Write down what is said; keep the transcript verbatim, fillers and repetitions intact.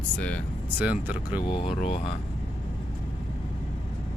Це центр Кривого Рога.